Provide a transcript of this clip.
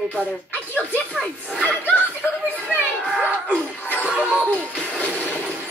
Brother. I feel different! I've got super strength!